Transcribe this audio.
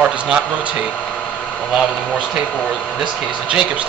Does not rotate, allowing the Morse tape, or in this case a Jacobs.